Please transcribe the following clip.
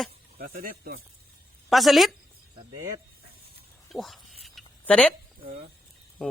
ปลาสะเด็ดตัว ปลาสลิด สะเด็ด โอ้ สะเด็ด เออ โอ